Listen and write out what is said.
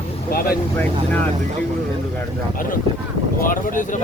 రూపాయి ఇచ్చిన బిల్డింగ్లు రెండు కడతాం.